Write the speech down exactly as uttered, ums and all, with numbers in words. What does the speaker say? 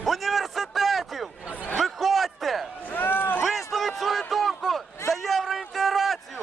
Університетів! Виходьте! Висловіть свою думку за євроінтеграцію!